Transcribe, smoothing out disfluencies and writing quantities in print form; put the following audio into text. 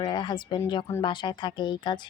Husband যখন বাসায় থাকে এই কাজ।